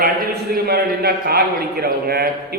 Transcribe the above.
5 நிமிஷத்துக்கு மேல நின்னா கால் வலிக்கிறவங்க.